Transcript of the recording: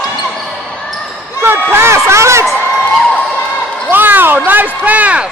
Good pass, Alex! Wow, nice pass!